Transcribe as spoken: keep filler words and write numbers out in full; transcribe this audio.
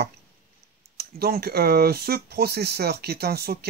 Donc euh, ce processeur qui est un socket